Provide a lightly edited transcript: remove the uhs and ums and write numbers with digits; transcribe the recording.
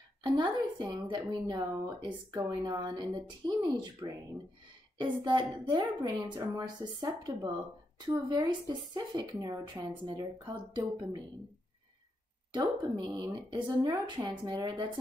Another thing that we know is going on in the teenage brain is that their brains are more susceptible to a very specific neurotransmitter called dopamine. Dopamine is a neurotransmitter that's